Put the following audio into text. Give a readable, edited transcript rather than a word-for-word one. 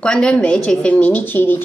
Quando invece i femminicidi